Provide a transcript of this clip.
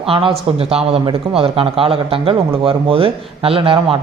ஆனால் கொஞ்சம் தாமதம் எடுக்கும். அதற்கான காலகட்டங்கள் உங்களுக்கு வரும்போது நல்ல நேரம்.